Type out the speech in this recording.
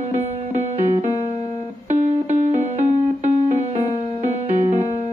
(no speech)